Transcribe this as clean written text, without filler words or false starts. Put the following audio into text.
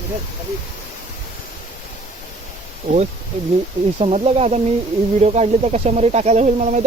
हो, समजलं का? आता मी व्हिडिओ काढली तर कशामध्ये टाकायला होईल मला माहिती.